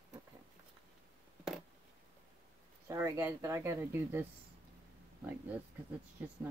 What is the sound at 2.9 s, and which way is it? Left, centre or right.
Speech, centre.